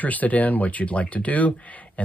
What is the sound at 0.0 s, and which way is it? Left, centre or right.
Speech, left.